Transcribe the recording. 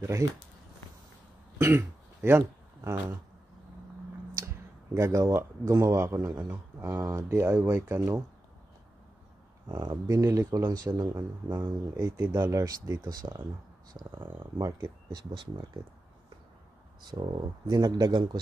Birahe. Ayan, gumawa ako ng DIY canoe. Binili ko lang siya ng $80 dito sa market, Facebook market. So, dinagdagan ko.